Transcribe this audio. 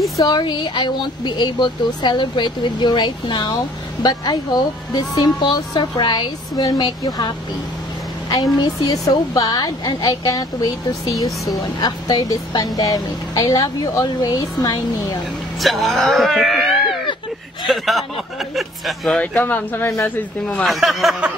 Sorry I won't be able to celebrate with you right now, but I hope this simple surprise will make you happy. I miss you so bad and I cannot wait to see you soon after this pandemic. I love you always, my Neil. So, ikaw ma'am, sa may message ni mo ma'am?